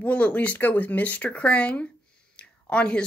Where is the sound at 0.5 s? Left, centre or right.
Left.